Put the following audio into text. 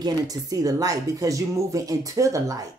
Beginning to see the light because you're moving into the light.